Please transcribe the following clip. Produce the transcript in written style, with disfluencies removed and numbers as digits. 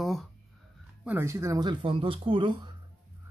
Bueno, ahí sí tenemos el fondo oscuro.